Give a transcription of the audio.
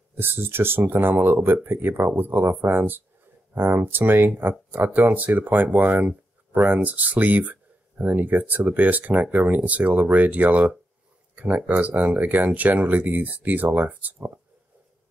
This is just something I'm a little bit picky about with other fans. To me, I don't see the point why brands sleeve, and then you get to the base connector and you can see all the red, yellow connectors, and again, generally these are left.